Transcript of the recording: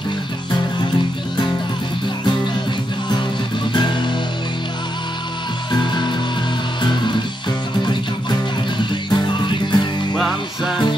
Bangsa.